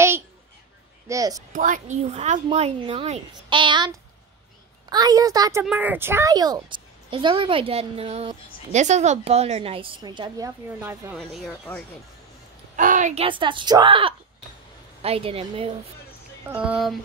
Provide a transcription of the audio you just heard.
Hey, this. But you have my knife. And? I used that to murder a child. Is everybody dead? No. This is a butter knife, Springtrap. You have your knife into your organ. I guess that's true. I didn't move.